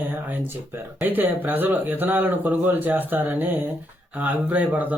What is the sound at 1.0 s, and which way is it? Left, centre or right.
Speech, right.